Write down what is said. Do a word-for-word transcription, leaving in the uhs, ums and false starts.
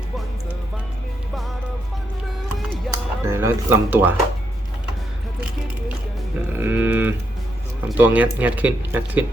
ไหนแล้วลำตัว อืม ลำตัวงัดงัดขึ้นงัดขึ้น